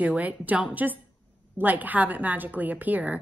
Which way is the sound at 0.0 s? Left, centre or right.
Right.